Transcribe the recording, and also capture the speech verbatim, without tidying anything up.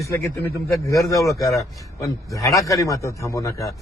दिसलं की तुम्ही तुमचं घर जवळ करा, पण झाडाखाली मात्र थांबू नका.